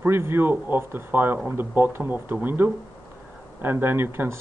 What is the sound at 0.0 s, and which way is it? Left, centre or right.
Speech, right.